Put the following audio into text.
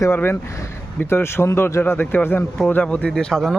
পারবেন ভিতরের সৌন্দর্যটা দেখতে পাচ্ছেন, প্রজাপতি দিয়ে সাজানো।